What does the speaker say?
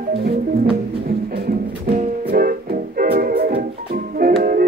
(no speech)